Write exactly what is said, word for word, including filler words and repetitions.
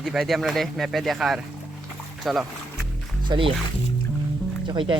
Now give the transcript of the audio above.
দিবাই দিয়ে আমরা ম্যাপে দেখার। চলো চলিয়ে। কইতে।